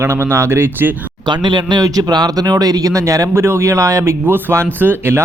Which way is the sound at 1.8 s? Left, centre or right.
Right.